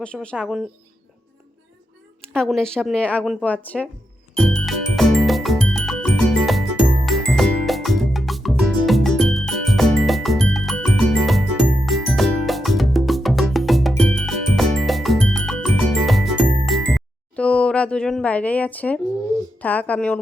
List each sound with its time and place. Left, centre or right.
0.0 s speech: centre
2.3 s speech: centre
4.4 s music: centre
19.5 s speech: centre